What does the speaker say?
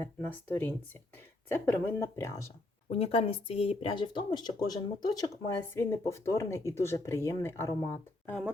На сторінці. Це первинна пряжа. Унікальність цієї пряжі в тому, що кожен моточок має свій неповторний і дуже приємний аромат.